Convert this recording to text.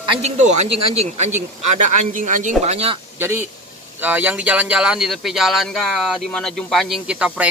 Anjing tuh, anjing, anjing, anjing. Ada anjing-anjing banyak. Jadi yang di jalan-jalan, di tepi jalan kah, di mana jumpa anjing kita prank.